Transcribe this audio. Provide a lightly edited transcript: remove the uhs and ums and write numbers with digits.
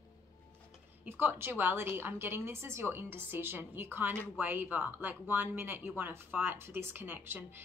You've got duality. I'm getting this as your indecision. You kind of waver. Like one minute you want to fight for this connection.